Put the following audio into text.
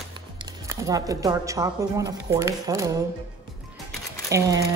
I got the dark chocolate one, of course. Hello. And